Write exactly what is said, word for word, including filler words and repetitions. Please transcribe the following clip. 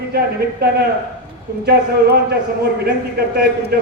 निमित्तानं तुमच्या सर्वांच्या समोर विनंती करताय तुमच्या.